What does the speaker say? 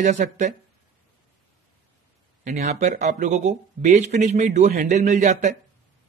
जा सकता है। एंड यहाँ पर आप लोगों को बेज फिनिश में डोर हैंडल मिल जाता है।